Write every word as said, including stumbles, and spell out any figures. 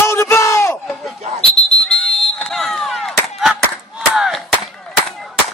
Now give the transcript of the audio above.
Hold the ball!